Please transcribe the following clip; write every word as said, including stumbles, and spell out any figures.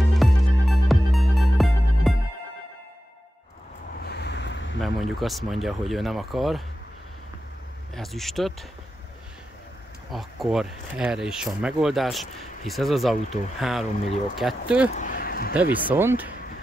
Mert mondjuk azt mondja, hogy ő nem akar ezüstöt, akkor erre is van megoldás, hisz ez az autó három millió kettő, de viszont